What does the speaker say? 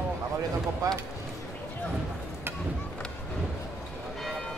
Vamos abriendo el compás.